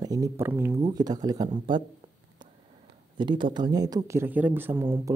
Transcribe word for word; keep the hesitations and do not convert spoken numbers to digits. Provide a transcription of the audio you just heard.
Nah, ini per minggu kita kalikan empat. Jadi totalnya itu kira-kira bisa mengumpulkan.